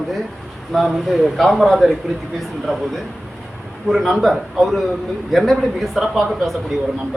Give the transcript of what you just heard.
நான் காமராஜரை குறித்து பேசுகின்ற போது ஒரு நண்பர், அவர் என்னை விட மிக சிறப்பாக பேசக்கூடிய ஒரு நண்பர்.